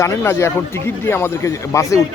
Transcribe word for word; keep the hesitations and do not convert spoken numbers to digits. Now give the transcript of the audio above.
জানেন না যে এখন টিকিট দিয়ে আমাদেরকে বাসে উঠতে।